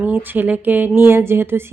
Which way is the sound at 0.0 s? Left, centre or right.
Right.